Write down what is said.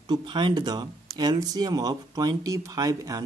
To find the LCM of 25 and